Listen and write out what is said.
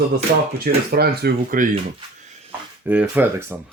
За доставку через Францію в Україну. Федексом.